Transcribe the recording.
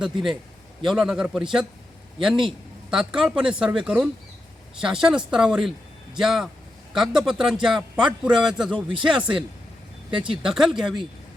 पद्धतीने येवला नगर परिषद यांनी तात्काळपणे सर्वे करून शासन स्तरावरील ज्या कागदपत्रांच्या पाठपुराव्याचा जो विषय असेल त्याची दखल घ्यावी.